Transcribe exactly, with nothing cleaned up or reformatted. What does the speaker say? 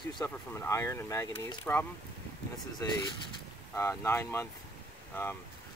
Do suffer from an iron and manganese problem, and this is a uh, nine-month um,